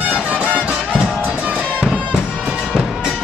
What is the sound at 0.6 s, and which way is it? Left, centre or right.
Music, right.